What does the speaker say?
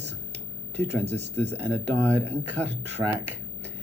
Two transistors and a diode, and cut a track.